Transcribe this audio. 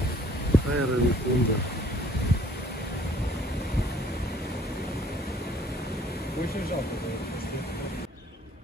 Хайра Викунда. Очень жалко было, что.